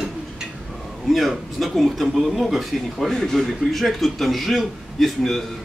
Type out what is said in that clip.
У меня знакомых там было много, все они хвалили, говорили, приезжай, кто-то там жил, есть у меня.